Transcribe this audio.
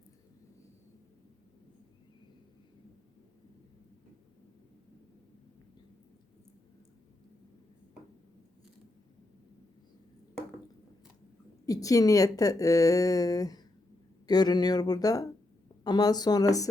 İki niyette görünüyor burada. Ama sonrası.